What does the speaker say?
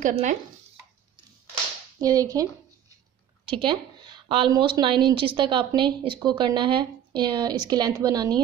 करना है। ये देखें, ठीक है, ऑलमोस्ट 9 इंचेस तक आपने इसको करना है, इसकी लेंथ बनानी है।